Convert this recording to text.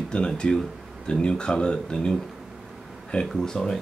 Until the new color, the new hair grows out, right?